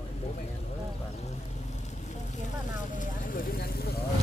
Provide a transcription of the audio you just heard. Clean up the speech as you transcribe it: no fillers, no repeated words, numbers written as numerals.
Bố mẹ. Kiếm bạn nào về ăn.